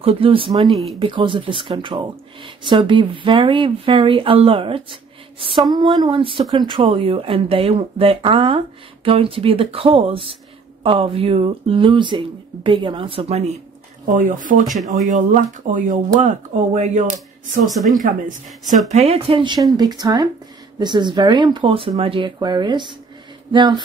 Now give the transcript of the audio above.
Could lose money because of this control. So be very, very alert. Someone wants to control you, and they are going to be the cause of you losing big amounts of money, or your fortune, or your luck, or your work, or where your source of income is. So pay attention big time. This is very important, my dear Aquarius. Now,